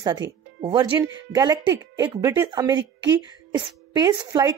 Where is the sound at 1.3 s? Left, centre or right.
Centre.